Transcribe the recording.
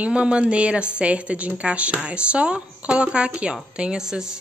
Tem uma maneira certa de encaixar, é só colocar aqui, ó. Tem essas.